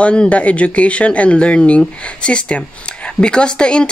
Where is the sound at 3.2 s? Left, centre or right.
Centre.